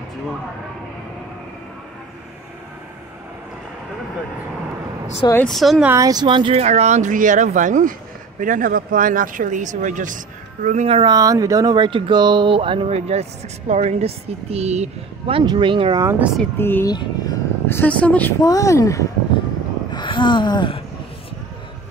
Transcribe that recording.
So it's so nice wandering around Yerevan. We don't have a plan actually, so we're just roaming around. We don't know where to go, and we're just exploring the city, wandering around the city. So it's so much fun.